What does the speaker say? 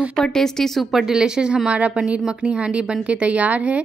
Super tasty super delicious हमारा पनीर मखनी हांडी बनके तैयार है।